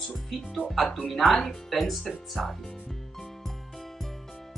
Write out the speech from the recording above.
Soffitto, addominali ben strizzati.